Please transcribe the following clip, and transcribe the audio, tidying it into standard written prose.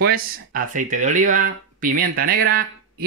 Pues aceite de oliva, pimienta negra y